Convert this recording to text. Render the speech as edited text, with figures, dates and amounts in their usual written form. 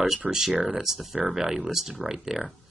per share. That's the fair value listed right there.